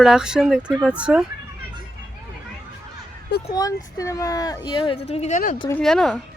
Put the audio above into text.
Production দেখতেই পাচ্ছ। তো কোন সিনেমা ইয়ে হয়েছে তুমি কি জানো? তুমি কি জানো?